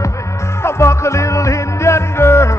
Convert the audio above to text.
A buck a little Indian girl.